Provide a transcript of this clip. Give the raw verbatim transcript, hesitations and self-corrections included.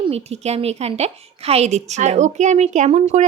মিঠিকে আমি এখানটায় খাইয়ে দিচ্ছি। আর ওকে আমি কেমন করে।